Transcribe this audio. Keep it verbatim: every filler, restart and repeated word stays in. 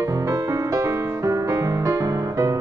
(no speech)